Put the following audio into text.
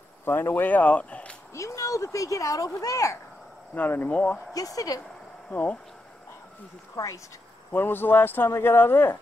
Find a way out. You know that they get out over there. Not anymore. Yes, they do. No. Oh, Jesus Christ. When was the last time they got out of there?